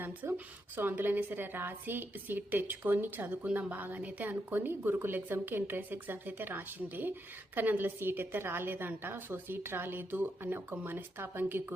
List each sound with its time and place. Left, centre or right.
0.0 s a woman's voice: right